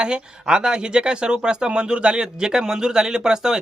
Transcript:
आहे. आता हे जे काय सर्व प्रस्ताव मंजूर झाले, जे काय मंजूर झालेले प्रस्ताव आहेत.